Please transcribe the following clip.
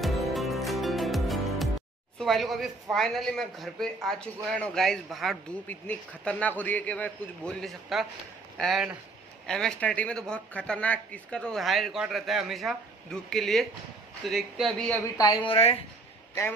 तो भाई लोग अभी फाइनली मैं घर पे आ चुका हूँ। एंड गाइस बाहर धूप इतनी खतरनाक हो रही है कि मैं कुछ बोल नहीं सकता। एंड MS-30 में तो बहुत खतरनाक, इसका तो हाई रिकॉर्ड रहता है हमेशा धूप के लिए। तो देखते हैं अभी टाइम हो रहा है, टाइम।